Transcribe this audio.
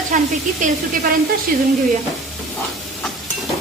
छानपैकी तेल सुटेपर्यंत शिजून घेऊया.